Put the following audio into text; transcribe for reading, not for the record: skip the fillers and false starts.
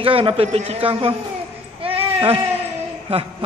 កូនដល់ពេលជីកង់ផងហ៎។